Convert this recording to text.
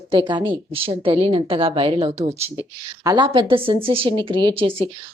కానీ విషయం తెలియనంతగా వైరల్ అవుతూ వచ్చింది. అలా పెద్ద సెన్సేషన్ ని క్రియేట్ చేసి